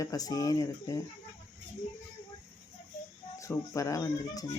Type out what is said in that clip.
பசேன்னு இருக்குது. சூப்பராக வந்துருச்சுங்க.